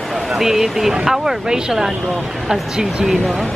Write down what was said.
Our Rachel Ann Go as Gigi, no?